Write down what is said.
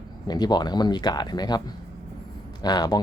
อย่างที่บอกนะครับมันมีการ์ดเห็นไหมครับ ป้อง